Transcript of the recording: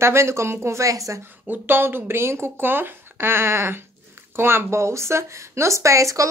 Tá vendo como conversa? O tom do brinco com a bolsa. Nos pés,